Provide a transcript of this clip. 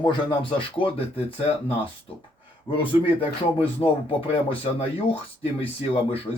Може нам зашкодити, це наступ. Ви розумієте, якщо ми знову попремося на юг з тими силами, що